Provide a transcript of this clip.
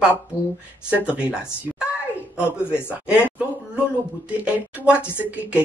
Pas pour cette relation. Aïe, on peut faire ça. Hein? Donc, Lolo Beauté est, toi, tu sais que